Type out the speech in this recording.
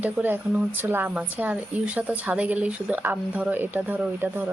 এটা করে এখনো হচ্ছে আম আছে। আর ইউষা তো ছাদে গেলেই শুধু আম ধরো, এটা ধরো, ওইটা ধরো।